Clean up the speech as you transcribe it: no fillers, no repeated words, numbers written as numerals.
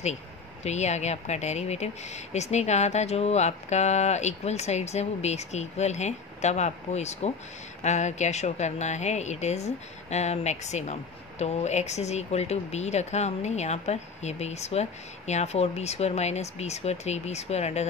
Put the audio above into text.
3। तो ये आ गया आपका डेरिवेटिव। इसने कहा था जो आपका इक्वल साइड्स हैं वो बेस के इक्वल हैं, तब आपको इसको क्या शो करना है, it is maximum. तो x is equal to b रखा हमने यहाँ पर, ये b square, यहाँ 4b square minus b square 3b square under।